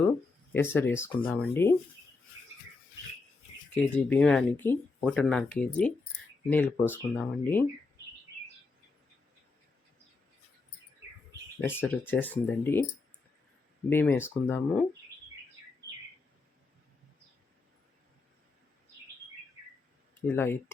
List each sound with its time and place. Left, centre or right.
0.5 s speech: centre
4.1 s speech: centre
11.6 s speech: centre
13.9 s speech: centre
20.2 s speech: centre